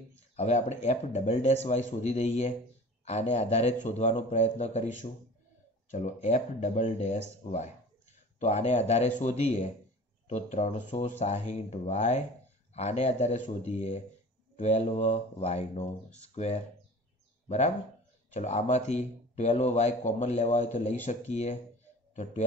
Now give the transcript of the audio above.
હવે આપણે F double dash Y શોધી દઈએ. આને આધારે જ શોધવાનો પ્રયત્ન કરીશું. ચલો, F double dash Y, તો આને આધારે શોધીએ તો 360 વાય, આને આધારે શોધીએ 12 વાયનો સ્ક્વેર, બરાબર? ચલો, આમાંથી 12 વાય કોમન લેવા હોય તો લઈ શકીએ. તો.